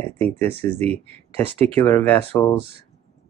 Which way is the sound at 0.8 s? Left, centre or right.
Right.